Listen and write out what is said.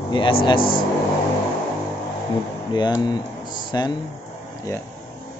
ISS. Kemudian send ya.